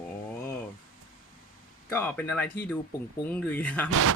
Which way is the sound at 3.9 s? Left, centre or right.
Right.